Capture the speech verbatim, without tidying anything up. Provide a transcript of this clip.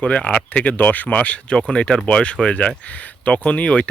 করে আট থেকে দশ মাস যখন এটার বয়স হয়ে যায়, তখনই ওইটা।